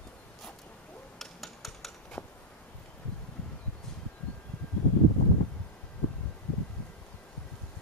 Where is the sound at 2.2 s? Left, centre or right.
Left.